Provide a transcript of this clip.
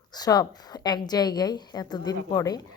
সব এক জায়গায় এতদিন পরে।